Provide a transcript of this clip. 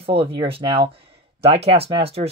Full of years now. Diecast Masters.